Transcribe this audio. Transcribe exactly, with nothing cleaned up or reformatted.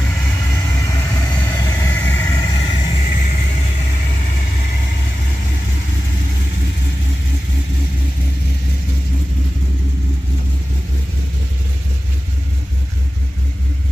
(no speech)